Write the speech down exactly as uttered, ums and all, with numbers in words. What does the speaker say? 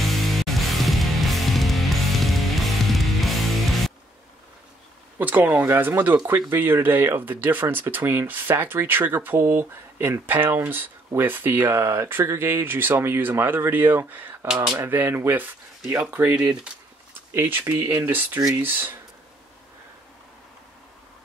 What's going on, guys? I'm gonna do a quick video today of the difference between factory trigger pull in pounds with the uh, trigger gauge you saw me use in my other video, um, and then with the upgraded H B Industries.